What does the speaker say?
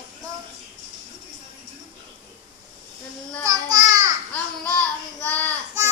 Kena. Enggak.